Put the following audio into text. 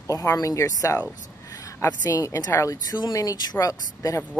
or harming yourselves. I've seen entirely too many trucks that have